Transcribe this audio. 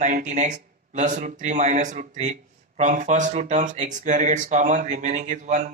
19x plus root 3 minus root 3. From first two terms, x square gets common, remaining is 1.